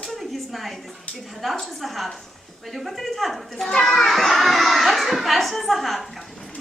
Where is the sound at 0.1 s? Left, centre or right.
Centre.